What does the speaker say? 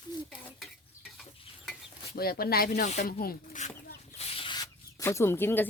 บ่อยากปานใดพี่น้องตำหุ่ง พอสุ่มกินก็